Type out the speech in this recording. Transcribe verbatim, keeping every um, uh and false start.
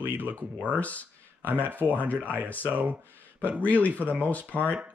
Bleed look worse. I'm at four hundred I S O, but really for the most part,